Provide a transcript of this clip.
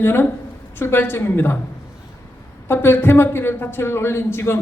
려는 출발점입니다. 탑별 테마길을 닻을 올린 지금.